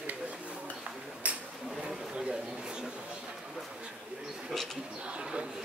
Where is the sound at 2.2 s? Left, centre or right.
Centre.